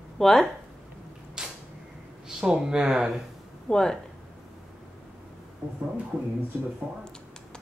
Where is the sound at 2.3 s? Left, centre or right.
Centre.